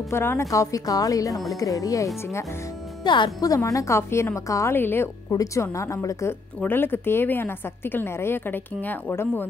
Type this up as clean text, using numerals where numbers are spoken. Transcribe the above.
சூப்பரான காஃபி காலையில் நம்மளுக்கு ரெடி ஆயிடுச்சுங்க. இந்த அற்புதமான காஃபியை நம்ம காலையிலே குடித்தோன்னா நம்மளுக்கு உடலுக்கு தேவையான சக்திகள் நிறைய கிடைக்குங்க. உடம்பு வந்து